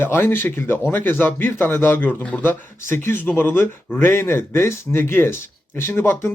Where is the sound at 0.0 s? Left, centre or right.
Left.